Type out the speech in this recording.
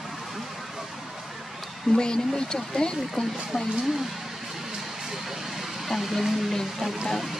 មេនេះមិនចុះទេកូនថ្មីណាតាំងពីលេងតាំងកើត។